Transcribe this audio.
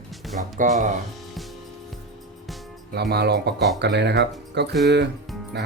เรามาลองประกอบกันเลยนะครับ ก็คือนะ